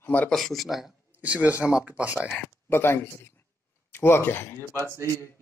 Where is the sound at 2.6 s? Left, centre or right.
Left.